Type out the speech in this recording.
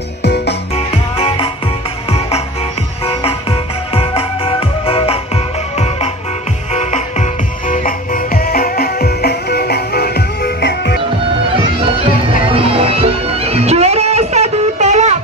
Juara 1 tolak.